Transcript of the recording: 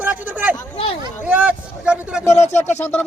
রয়েছে একটা সান্ত্বনা।